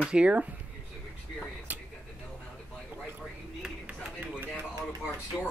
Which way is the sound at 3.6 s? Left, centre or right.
Centre.